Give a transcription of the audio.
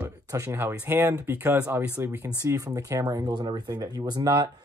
touching Howie's hand, because obviously we can see from the camera angles and everything that he was not